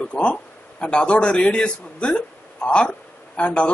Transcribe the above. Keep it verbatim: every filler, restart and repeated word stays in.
இருக்கும். அண்ட் அதோட ரேடியஸ் வந்து ஆர் அண்ட் அதோட.